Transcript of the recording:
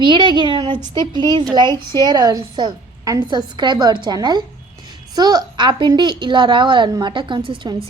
Video నచ్చితే please like, share and subscribe our channel. So ఆ పిండి ఇలా రావాలన్నమాట కన్సిస్టెన్సీ.